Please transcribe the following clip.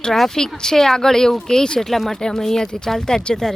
Traffic છે આગળ એવું કહે છે, એટલા માટે અમે અહીંયાથી ચાલતા જ જતા.